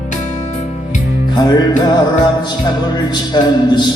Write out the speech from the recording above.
가을바람 잠을 잔 듯이.